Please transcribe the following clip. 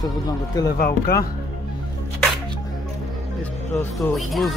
To wygląda tyle wałka. Jest po prostu.